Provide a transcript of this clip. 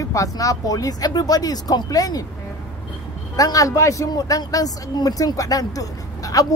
Personnel, police, everybody is complaining. Dan albashinmu, dan mutum kaɗan abu.